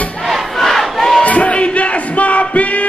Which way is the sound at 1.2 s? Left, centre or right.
Left.